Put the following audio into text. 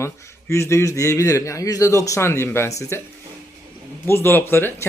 %100 diyebilirim. Yani %90 diyeyim ben size. Buzdolapları.